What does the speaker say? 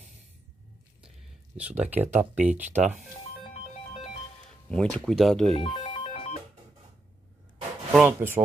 Isso daqui é tapete, tá? Muito cuidado aí. Pronto, pessoal.